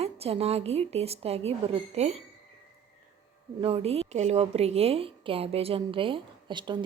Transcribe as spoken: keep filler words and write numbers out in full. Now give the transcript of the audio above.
ಚೆನ್ನಾಗಿ ಟೇಸ್ಟಾಗಿ ಬರುತ್ತೆ. ನೋಡಿ, ಕೆಲವೊಬ್ಬರಿಗೆ ಕ್ಯಾಬೇಜ್ ಅಂದರೆ ಅಷ್ಟೊಂದು.